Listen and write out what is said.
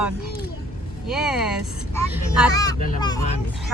Yes. At Dala mo, mami.